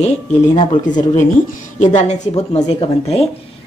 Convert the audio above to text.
ये लेना बोल के ज़रूरी नहीं, ये डालने से बहुत मज़े का बनता है।